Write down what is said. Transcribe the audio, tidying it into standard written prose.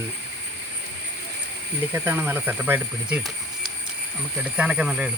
ഇല്ലിക്കത്താണ് നല്ല സെറ്റപ്പായിട്ട് പിടിച്ച് കിട്ടും. നമുക്ക് എടുക്കാനൊക്കെ നല്ല എളുപ്പം.